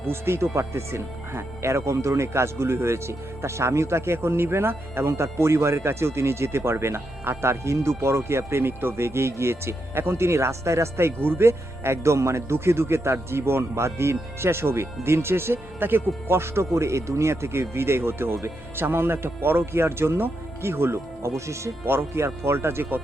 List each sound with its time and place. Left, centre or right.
0.1 s speech: right
21.8 s speech: right